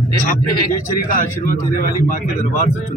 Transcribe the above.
आपने विजयश्री का आशीर्वाद देने वाली माँ के दरबार से।